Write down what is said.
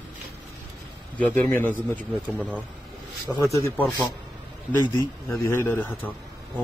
Diadermine زدنا جبنا لكم منها. أخذت هذه ال parfum Lady، هذه هايلة ريحتها.